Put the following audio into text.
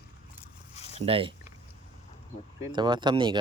ได้ แต่ว่าส่ำนี้ก็